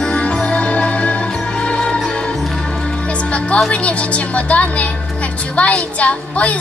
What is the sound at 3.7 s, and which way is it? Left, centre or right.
A woman's voice, left.